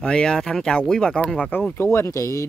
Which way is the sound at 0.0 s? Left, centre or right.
Centre.